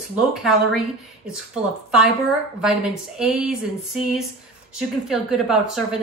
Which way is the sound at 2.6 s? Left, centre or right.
Centre.